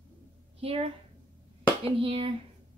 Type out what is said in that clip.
Here, in here.